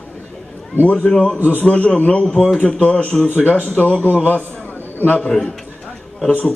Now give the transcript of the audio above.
Муртино заслужува многу повеќе од тоа што досегашната локална власт направи.